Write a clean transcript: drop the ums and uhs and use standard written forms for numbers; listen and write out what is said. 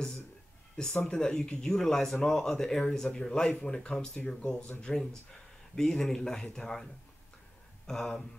Is something that you could utilize in all other areas of your life when it comes to your goals and dreams. Bi'idhnillahi ta'ala.